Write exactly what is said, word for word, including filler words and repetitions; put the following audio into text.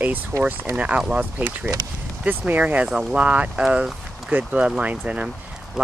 Ace Horse and the Outlaws Patriot. This mare has a lot of good bloodlines in them.